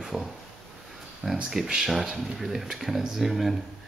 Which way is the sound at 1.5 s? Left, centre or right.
Centre.